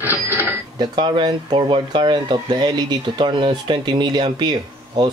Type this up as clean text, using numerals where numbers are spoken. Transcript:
The current, forward current of the LED to turn on is 20 milliampere.